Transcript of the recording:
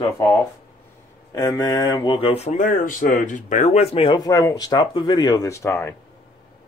Stuff off, and then we'll go from there. So just bear with me. Hopefully I won't stop the video this time.